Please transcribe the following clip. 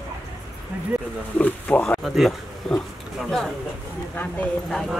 ल।